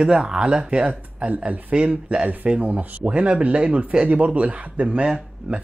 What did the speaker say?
كده على فئة ال 2000 ل 2000 ونص، وهنا بنلاقي انه الفئة دي برضو إلى حد ما.